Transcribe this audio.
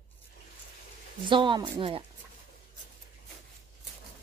Do mọi người ạ.